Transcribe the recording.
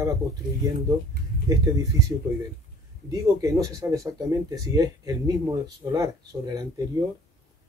Construyendo este edificio que hoy vemos. Digo que no se sabe exactamente si es el mismo solar sobre el anterior.